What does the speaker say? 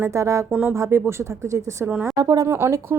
তারা কোনোভাবে বসে থাকতে চাইতেছিল না। তারপর আমি অনেকক্ষণ